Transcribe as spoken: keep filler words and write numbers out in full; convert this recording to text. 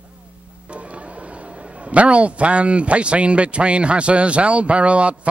Barrel Fan pacing between horses, El Burro out.